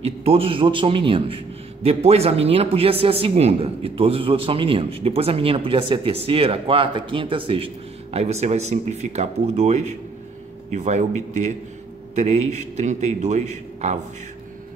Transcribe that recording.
E todos os outros são meninos. Depois a menina podia ser a segunda, e todos os outros são meninos. Depois a menina podia ser a terceira, a quarta, a quinta, a sexta. Aí você vai simplificar por 2 e vai obter 3 32 avos.